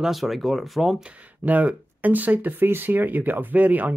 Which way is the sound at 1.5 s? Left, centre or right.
Right.